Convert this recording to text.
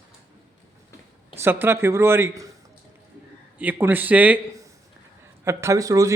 17 February 1928 रोजी.